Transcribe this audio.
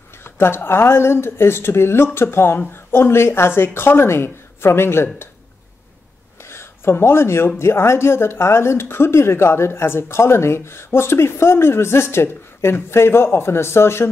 That Ireland is to be looked upon only as a colony from England. For Molyneux, the idea that Ireland could be regarded as a colony was to be firmly resisted in favour of an assertion